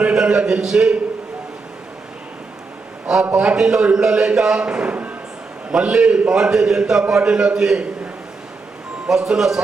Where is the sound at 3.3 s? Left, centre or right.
Centre.